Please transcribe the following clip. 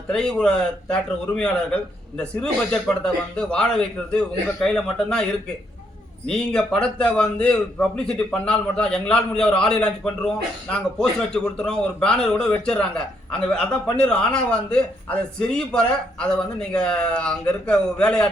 திரை தேட்டர் உரிமையாளர்கள் இந்த சிறு பட்ஜெட் படத்தை வந்து வாழ வைக்கிறது உங்கள் கையில் மட்டும்தான் இருக்குது. நீங்கள் படத்தை வந்து பப்ளிசிட்டி பண்ணால் மட்டும் தான் எங்களால் முடியாத ஒரு ஆடியோ லான்ச் பண்ணுறோம், நாங்கள் போஸ்டர் வச்சு கொடுத்துறோம், ஒரு பேனர் கூட வச்சிடுறாங்க அங்கே, அதான் பண்ணிடுறோம். ஆனால் வந்து அதை சிறிய பற அதை வந்து நீங்கள் அங்கே இருக்க வேலையாட்கள்.